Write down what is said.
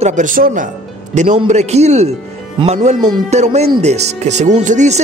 Otra persona de nombre Gil Manuel Montero Méndez, que según se dice